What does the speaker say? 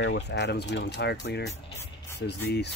With Adams Wheel and Tire Cleaner. This is the